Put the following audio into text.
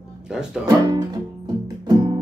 That's the art.